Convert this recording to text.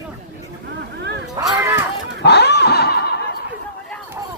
ఆహా!